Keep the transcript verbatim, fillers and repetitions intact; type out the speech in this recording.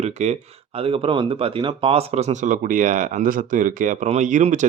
இருக்குது. அதுக்கப்புறம் வந்து பார்த்திங்கன்னா பாஸ்பரஸ்ன்னு சொல்லக்கூடிய அந்த சத்தும் இருக்குது. அப்புறமா இரும்பு சத்து.